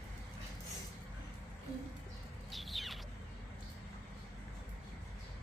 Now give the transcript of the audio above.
(no speech)